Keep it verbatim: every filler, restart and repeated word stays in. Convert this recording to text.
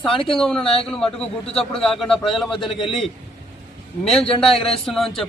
స్థానికంగా ఉన్న నాయకులు మటుకు గుట్టు చప్పుడు కాకుండా ప్రజల మధ్యలోకి వెళ్ళి మేము జెండా ఎగరేస్తున్నాం అని చెప్పి.